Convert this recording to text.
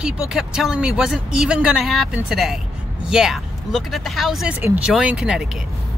People kept telling me wasn't even going to happen today. Yeah, looking at the houses, enjoying Connecticut.